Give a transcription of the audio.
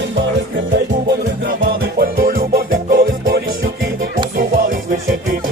Мали скрипка й бубон вигравали, польку любов, де колись поліщуки, узувались лищики.